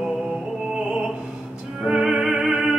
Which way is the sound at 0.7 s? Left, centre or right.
Centre.